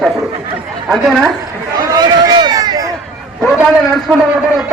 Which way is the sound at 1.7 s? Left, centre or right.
Right.